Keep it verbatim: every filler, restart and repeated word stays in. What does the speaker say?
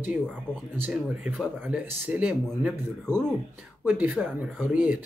وحقوق الإنسان والحفاظ على السلام ونبذ الحروب والدفاع عن الحريات.